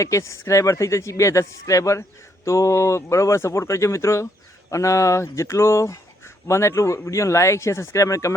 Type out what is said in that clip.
કે સબસ્ક્રાઈબર થઈ જશે, 2000 સબસ્ક્રાઈબર. તો બરોબર સપોર્ટ કરજો મિત્રો, અને જેટલો બને એટલું વિડીયો લાઈક છે, સબસ્ક્રાઈબ અને કમેન્ટ.